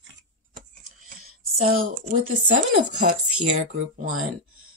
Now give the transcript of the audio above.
So with the Seven of Cups here, group one,